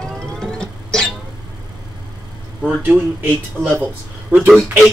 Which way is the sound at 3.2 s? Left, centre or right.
Right.